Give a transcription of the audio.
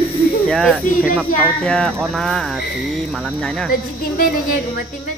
Thiab ib phev maj phaub thiab ob hnab txiv mam lam nyais na.